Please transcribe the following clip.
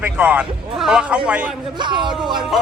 ไปก่อน เพราะว่าเขาไว ข่าวด่วน